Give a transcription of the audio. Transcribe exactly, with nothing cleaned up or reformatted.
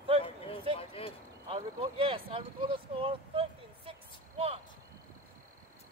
Thirteen six. I recall, yes, I recall the score. Thirteen six one.